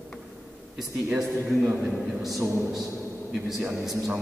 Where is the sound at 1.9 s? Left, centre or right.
Centre.